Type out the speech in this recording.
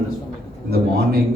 In the morning.